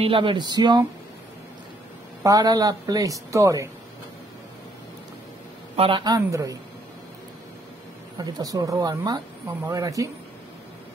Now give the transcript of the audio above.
La versión para la Play Store, para Android. Aquí está su Roadmap. Vamos a ver aquí.